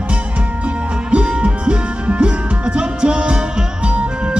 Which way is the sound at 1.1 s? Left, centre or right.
Right.